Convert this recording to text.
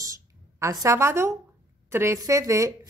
A sábado 13 de